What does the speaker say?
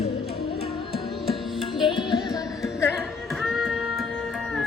देव.